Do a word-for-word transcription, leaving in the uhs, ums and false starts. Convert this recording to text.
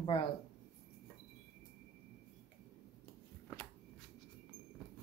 Broke.